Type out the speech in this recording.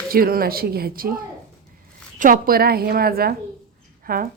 चिरून अशी घ्यायची. चॉपर आहे माझा हा.